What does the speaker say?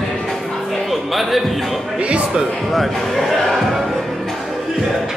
That feels mad heavy, you know? It is though, like.